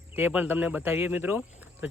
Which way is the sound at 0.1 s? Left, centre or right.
Centre.